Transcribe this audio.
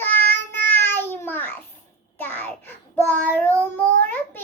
Kanai master বড় মোর।